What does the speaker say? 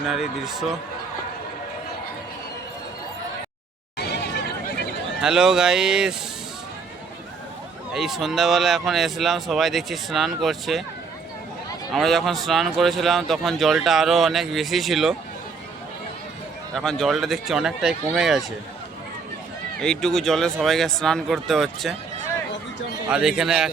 দৃশ্য। Hello guys, এই সন্ধ্যাবেলা এখন এসলাম, সবাই দেখছি স্নান করছে। আমরা যখন স্নান করেছিলাম তখন জলটা আরও অনেক বেশি ছিল, এখন জলটা দেখছি অনেকটাই কমে গেছে। এইটুকু জলে সবাইকে স্নান করতে হচ্ছে। আর এখানে।